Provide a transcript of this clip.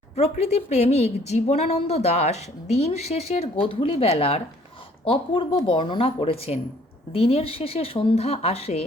প্রকৃতি প্রেমিক জীবনানন্দ দাশ দিন শেষের গোধূলি বেলার অপূর্ব বর্ণনা করেছেন। দিনের শেষে সন্ধ্যা আসে।